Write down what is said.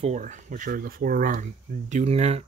Four, which are the four around Dewdnut,